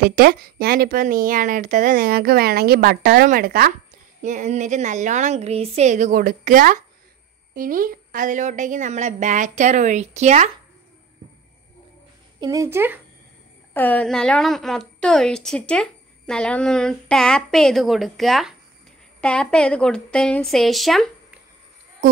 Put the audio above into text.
ഞാനിപ്പോൾ നെയ്യാണ് എടുത്തത്, നിങ്ങൾക്ക് വേണമെങ്കിൽ ബട്ടറും എടുക്കാം. എന്നിട്ട് നല്ലോണം ഗ്രീസ് ചെയ്ത് കൊടുക്കുക. ഇനി അതിലോട്ടേക്ക് നമ്മളെ ബാറ്റർ ഒഴിക്കുക. എന്നിട്ട് നല്ലോണം മൊത്തം ഒഴിച്ചിട്ട് നല്ലോണം ടാപ്പ് ചെയ്ത് കൊടുക്കുക. ടാപ്പ് ചെയ്ത് കൊടുത്തതിന് ശേഷം.